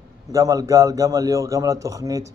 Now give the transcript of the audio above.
גם על גל, גם על ליאור, גם על התוכנית.